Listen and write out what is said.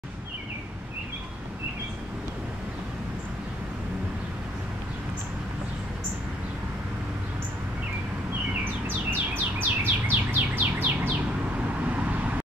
(no speech)